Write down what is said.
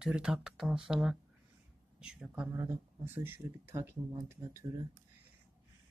Taktıktan sonra şöyle kamerada olmasın, şöyle bir takayım vantilatörü.